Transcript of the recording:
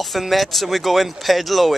Off in Metz and we're going pedalo.